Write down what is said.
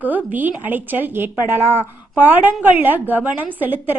வீண் அலைச்சல் ஏற்படலாம். பாடங்கள்ல கவனம் செலுத்துற.